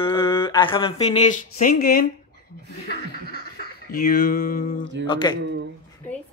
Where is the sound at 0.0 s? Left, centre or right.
Centre.